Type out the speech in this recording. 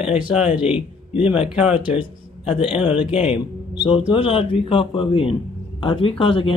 And anxiety using my characters at the end of the game. So those are three cards for a reason. Are three cards again.